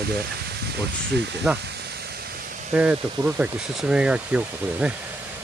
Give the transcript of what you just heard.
で落ち着いてな。黒滝説明書きをここでね。